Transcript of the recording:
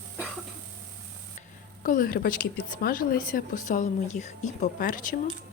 Коли грибочки підсмажилися, посолимо їх і поперчимо.